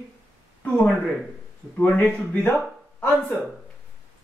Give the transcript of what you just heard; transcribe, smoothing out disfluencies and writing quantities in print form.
200. So 200 should be the answer.